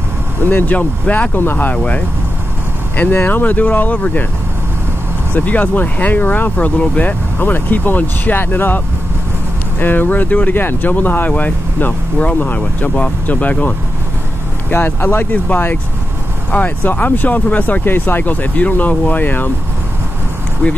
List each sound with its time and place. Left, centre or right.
0.5 s speech: left
1.8 s speech: left
3.2 s speech: left
5.3 s speech: left
20.6 s speech: left